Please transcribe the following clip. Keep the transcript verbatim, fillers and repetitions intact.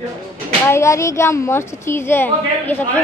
भाई यार ये क्या मस्त चीज़ है, ये सबसे।